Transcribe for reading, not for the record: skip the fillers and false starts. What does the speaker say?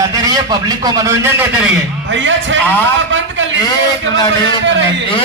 रहिए, पब्लिक को मनोरंजन देते रहिए। भैया आप बंद कर लीजिए, एक मिनट, एक मिनट।